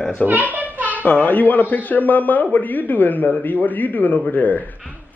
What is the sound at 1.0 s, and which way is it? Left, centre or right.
Speech, left.